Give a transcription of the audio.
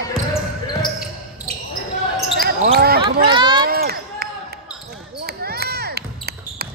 Oh, come on, Brad!